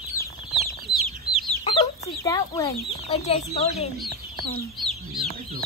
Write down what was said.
Ouch, that one. I just holding him.